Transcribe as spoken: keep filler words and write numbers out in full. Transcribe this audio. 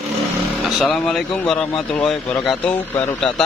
Assalamualaikum warahmatullahi wabarakatuh. Baru datang.